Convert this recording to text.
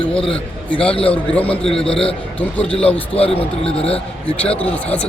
ಹೋದರೆ ಈಗಾಗಲೇ ಅವರು ಗೃಹ ಮಂತ್ರಿಗಳಿದ್ದಾರೆ, ತುಮಕೂರು ಜಿಲ್ಲಾ ಉಸ್ತುವಾರಿ ಮಂತ್ರಿಗಳಿದ್ದಾರೆ, ಈ ಕ್ಷೇತ್ರದ ಶಾಸಕ.